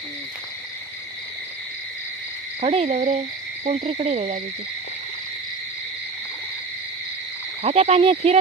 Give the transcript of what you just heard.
खडे इलो रे, पोल्ट्रीकडे इलो दादूची. हा, त्या पाण्यात फिरत.